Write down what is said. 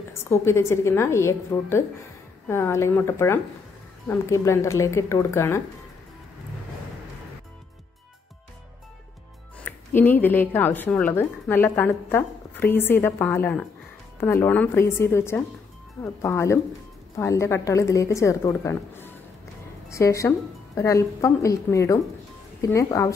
Scoop ചെയ്ത് വെച്ചിരിക്കുന്ന ഈ എഗ് ഫ്രൂട്ട് അല്ലെങ്കിൽ മുട്ടപ്പഴം നമുക്ക് ഈ ബ്ലെൻഡറിലേക്ക് ഇട്ട് കൊടുക്കുകയാണ്. ഇനി ഇതിലേക്ക് ആവശ്യമുള്ളത് നല്ല തണുത്ത ഫ്രീസ് ചെയ്ത പാലാണ്. അപ്പോൾ നല്ലോണം ഫ്രീസ് ചെയ്ത് വെച്ച പാലും പാലിന്റെ കട്ടകൾ ഇതിലേക്ക് ചേർത്ത് കൊടുക്കുകയാണ്. ശേഷം ഒരല്പം മിൽക്ക് മെയ്ഡും പിന്നെ